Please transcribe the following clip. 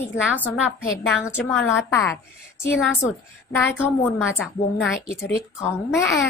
อีกแล้วสำหรับเพจดังเจ๊มอย108ที่ล่าสุดได้ข้อมูลมาจากวงในอิทธิฤทธิ์ของแม่แอน